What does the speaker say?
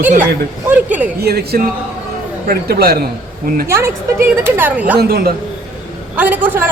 ഇല്ല, ഒരിക്കലും. ഈ എവിക്ഷൻ പ്രഡിക്റ്റബിൾ ആയിരുന്നു മുന്നേ? ഞാൻ എക്സ്പെക്ട് ചെയ്തിട്ടുണ്ടായിരുന്നില്ല. അതെന്തുകൊണ്ടാ? അതിനെക്കുറിച്ചുള്ള.